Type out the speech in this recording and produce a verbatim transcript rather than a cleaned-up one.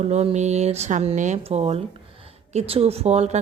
হলো মেয়ের সামনে ফল, কিছু ফল।